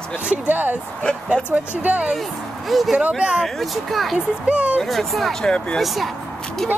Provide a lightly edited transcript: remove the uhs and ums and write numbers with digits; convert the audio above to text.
She does. That's what she does. Good old Beth. What you got? This is Beth. What you got? Champion. What's that? Give me.